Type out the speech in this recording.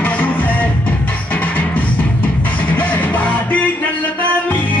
வருவேன். பாடி நல்லதா நீ.